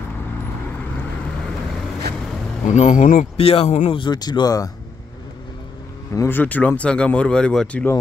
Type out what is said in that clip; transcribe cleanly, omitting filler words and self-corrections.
Hunu pia, hunu pvudjotilwa. Hunu pvudjotilwa mtsanga mauri pvale pvwatilwa.